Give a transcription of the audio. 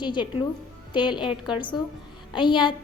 જેટલું તેલ એડ કરશું. અહીંયા.